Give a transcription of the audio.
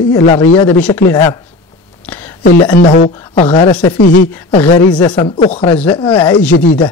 الرياضة بشكل عام، إلا أنه غرس فيه غريزة أخرى جديدة.